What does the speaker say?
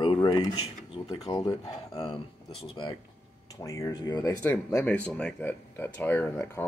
Roadrage is what they called it. This was back 20 years ago. They may still make that tire and that